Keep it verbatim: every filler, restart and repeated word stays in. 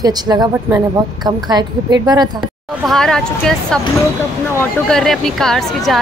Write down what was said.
अच्छा लगा, बट मैंने बहुत कम खाया क्योंकि पेट भरा था। तो बाहर आ चुके हैं सब लोग, अपना ऑटो कर रहे हैं, अपनी कार से जा।